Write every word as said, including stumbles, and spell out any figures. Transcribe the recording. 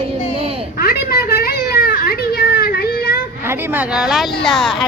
അടിമകളല്ല, അടിയാളല്ല. അടിമകളല്ല.